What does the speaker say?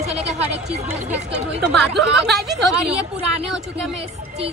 से लेकर हर एक चीज घस घस कर धोई। तो बाथरूम में मैं भी धोती और ये पुराने हो चुके हैं, मैं इस चीज।